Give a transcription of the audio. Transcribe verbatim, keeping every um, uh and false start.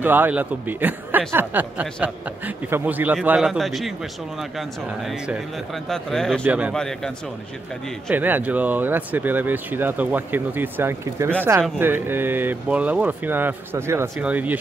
A e il lato B. Esatto, esatto. I famosi lato A e lato B. Il quarantacinque è solo una canzone, ah, certo. Il trentatré sono varie canzoni, circa dieci. Bene Angelo, grazie per averci dato qualche notizia anche interessante. E buon lavoro fino a stasera, fino alle dieci.